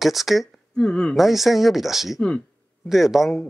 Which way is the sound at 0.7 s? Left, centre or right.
Centre.